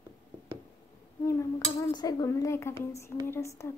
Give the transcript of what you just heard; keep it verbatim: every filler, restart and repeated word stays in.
Nie mam gorącego mleka, więc się nie roztopię.